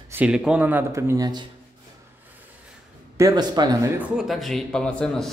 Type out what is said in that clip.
Силикона надо поменять. Первая спальня наверху, также полноценно.